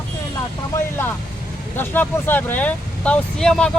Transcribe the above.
ಇಲ್ಲ, ಕ್ರಮ ಇಲ್ಲ. ದರ್ಶನಾಪುರ ಸಾಹೇಬ್ರೆ, ತಾವು CM ಆಗೋ.